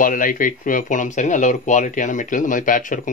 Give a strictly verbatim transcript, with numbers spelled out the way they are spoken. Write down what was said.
Light weight Poonam saree, நல்ல ஒரு குவாலிட்டியான மெட்டீரியல். இந்த மாதிரி பேட்ச் ஒர்க்கும்.